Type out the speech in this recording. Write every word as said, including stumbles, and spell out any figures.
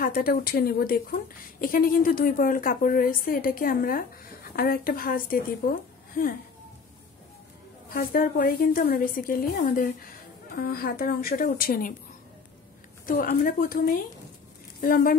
হাতাটা উঠিয়ে নিব। দেখুন এখানে কিন্তু দুই বড় কাপড় রয়েছে, এটাকে আমরা আরো একটা ভাঁজ দিয়ে দিব। হ্যাঁ, ভাঁজ দেওয়ার পরেই কিন্তু আমরা বেসিক্যালি আমাদের হাতার অংশটা উঠিয়ে নিব। তো আমরা প্রথমেই লম্বা।